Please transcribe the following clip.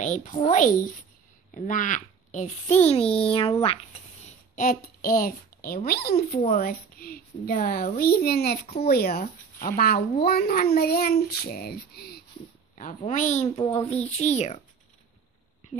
A place that is steamy and wet. It is a rainforest. The reason is clear. About 100 inches of rain falls each year.